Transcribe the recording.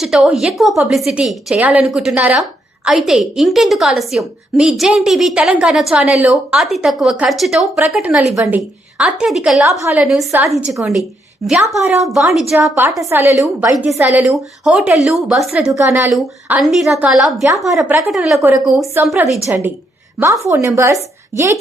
తో ఎక్కువ పబ్లిసిటీ చేయాలనుకుంటున్నారా? అయితే ఇంకెందుకు ఆలస్యం? మీ జేఎన్టీవీ తెలంగాణ ఛానల్లో అతి తక్కువ ఖర్చుతో ప్రకటనలివ్వండి. అత్యధిక లాభాలను సాధించుకోండి. వ్యాపార, వాణిజ్య, పాఠశాలలు, వైద్యశాలలు, హోటళ్లు, వస్త్ర దుకాణాలు, అన్ని రకాల వ్యాపార ప్రకటనల కొరకు సంప్రదించండి. మా ఫోన్ నంబర్స్.